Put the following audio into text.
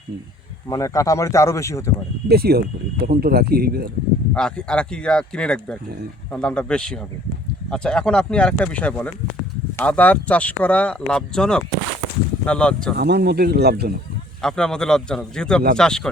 মানে কাটামারিতে আরও বেশি হতে পারে। বেশি হওয়ার পরে তখন তো রাখি হইবে আর। আর কি কিনে রাখবে আর কি, তখন দামটা বেশি হবে। আচ্ছা, এখন আপনি আরেকটা বিষয় বলেন, আদার চাষ করা লাভজনক না লজ্জনক? আমার মতে লাভজনক। আপনার মতে লজ্জনক, যেহেতু আপনি চাষ করেন।